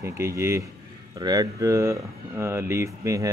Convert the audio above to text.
कि ये red leaf में है।